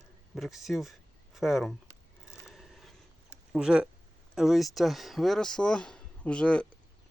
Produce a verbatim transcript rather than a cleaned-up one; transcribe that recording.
Брексіл Ферум. Вже листя виросло, вже.